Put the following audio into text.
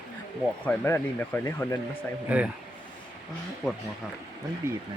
หมวกข่อยมันอันนี้แม่ข่อยเลยเอานั่นมาใส่หัว เออ อ้าปวดหัวครับ มันบีบนะ